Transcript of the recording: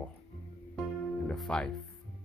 And the 5.